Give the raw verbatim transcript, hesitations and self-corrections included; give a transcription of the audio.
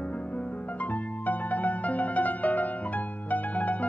(no speech)